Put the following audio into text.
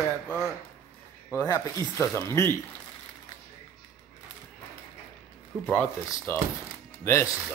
Huh? Well, happy Easter to me. Who brought this stuff? This is